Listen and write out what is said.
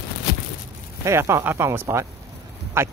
Hey, I found one spot. I